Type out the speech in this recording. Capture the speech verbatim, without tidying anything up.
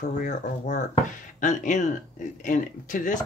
Career or work. And, and, and to this